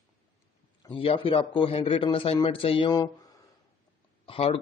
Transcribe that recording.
या फिर आपको hand written assignment चाहिए हो, हार्ड।